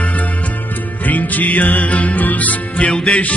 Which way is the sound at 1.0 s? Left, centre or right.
Left.